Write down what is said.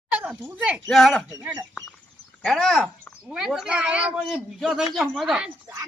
રોધવું છે. લે હેડો. હેડો. હેડો. હું તમે આયા. રોટલા કરવા પછી ભૂખ્યો થઈ ગયો મજો. આ.